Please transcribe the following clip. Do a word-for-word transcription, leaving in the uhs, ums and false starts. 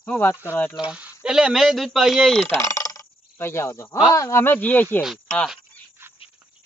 શું વાત કરો એટલો? એટલે અમે દૂધ પાઈએ છીએ તાર. પૈસા આવો તો. હા, અમે જઈએ છીએ. હા.